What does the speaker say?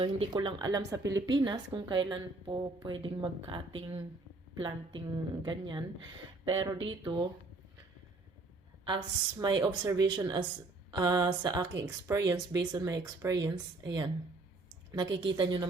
Hindi ko lang alam sa Pilipinas kung kailan po pwedeng mag-cutting, planting, ganyan. Pero dito, as my observation, as sa aking experience, based on my experience, ayan, nakikita nyo naman.